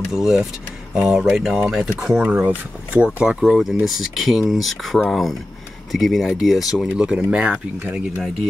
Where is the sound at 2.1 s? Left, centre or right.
Right.